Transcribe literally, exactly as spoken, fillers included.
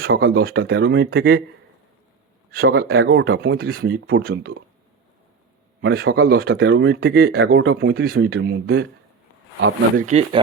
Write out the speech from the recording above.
সকাল দশটা তেরো মিনিট থেকে সকাল এগারোটা পঁয়ত্রিশ মিনিট পর্যন্ত, মানে সকাল দশটা তেরো মিনিট থেকে এগারোটা পঁয়ত্রিশ মিনিটের মধ্যে আপনাদেরকে।